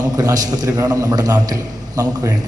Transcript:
നമുക്കൊരു ആശുപത്രി വേണം നമ്മുടെ നാട്ടിൽ, നമുക്ക് വേണ്ടി.